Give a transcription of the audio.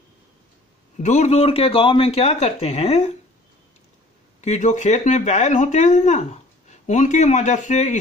दूर दूर के गांव में क्या करते हैं कि जो खेत में बैल होते हैं ना, उनकी मदद से।